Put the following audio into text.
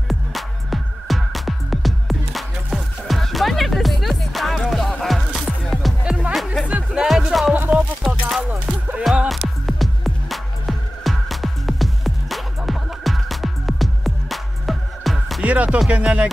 Mane visi stabdo. Ir man visi Ne, čia autobuso galas. Jo. Yra tokia.